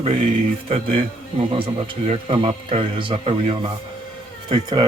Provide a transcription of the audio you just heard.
I wtedy można zobaczyć, jak ta mapka jest zapełniona w tych krajach.